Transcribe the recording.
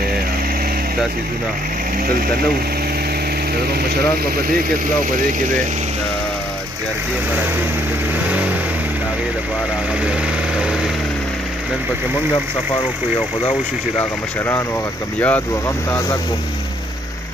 دا څیزونه دلته نه وو. زموږ مشران به په دې کې تله او په دې کې به د جرګې مرکې چې کومې وي د هغې دپاره هغه به کولې. نن پکې مونږ هم سفر وکړو، یو خو دا وشو چې د هغه مشرانو هغه کوم یاد و هغه هم تازه کړو.